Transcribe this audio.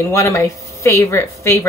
One of my favorite